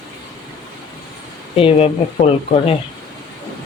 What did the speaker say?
এইভাবে ফোল্ড করে।